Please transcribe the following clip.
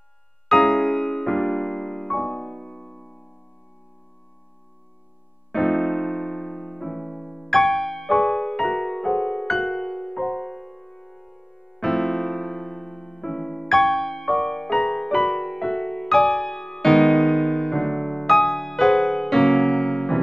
(no speech)